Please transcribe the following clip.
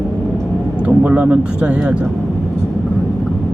돈 벌려면 투자해야죠. 그러니까.